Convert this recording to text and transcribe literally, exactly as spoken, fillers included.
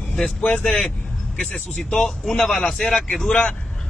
Después de que se suscitó una balacera que dura